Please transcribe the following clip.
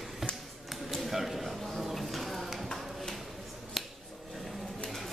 Curry.